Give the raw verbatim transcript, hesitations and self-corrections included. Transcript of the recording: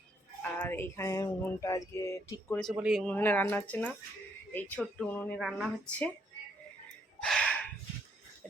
আর এইখানে উনুনটা আজকে ঠিক করেছে বলে এই উনুনে রান্না হচ্ছে না, এই ছোট্ট উনুনে রান্না হচ্ছে।